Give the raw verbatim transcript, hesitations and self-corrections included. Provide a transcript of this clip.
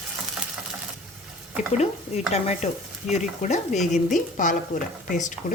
ఇప్పుడు ఈ tomato puree కూడా వేగింది, పాలకూర పేస్ట్ కూడా.